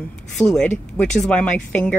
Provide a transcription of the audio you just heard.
fluid, which is why my finger